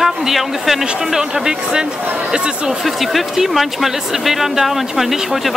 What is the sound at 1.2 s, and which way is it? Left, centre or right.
Speech, right.